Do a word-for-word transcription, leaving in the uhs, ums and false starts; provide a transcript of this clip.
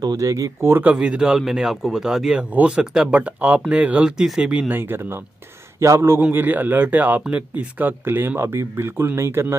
हो जाएगी। कोर का विड्रॉल मैंने आपको बता दिया, हो सकता है, बट आपने गलती से भी नहीं करना। ये आप लोगों के लिए अलर्ट है, आपने इसका क्लेम अभी बिल्कुल नहीं करना।